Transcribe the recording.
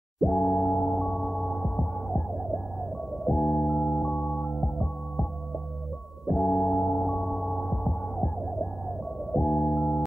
(no speech)